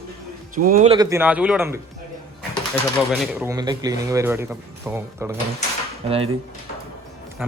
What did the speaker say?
ചൂലൊക്കെ തിന്നാ, ചൂല് ഇവിടെ ഉണ്ട്. അപ്പോൾ അവന് റൂമിന്റെ ക്ലീനിങ് പരിപാടിയൊക്കെ തുടങ്ങണം. അതായത്.